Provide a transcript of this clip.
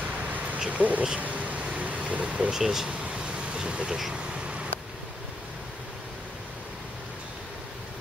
Which of course, Tour of Courses isn't British.